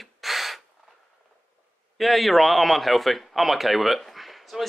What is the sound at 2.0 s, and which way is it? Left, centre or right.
A man's voice, centre.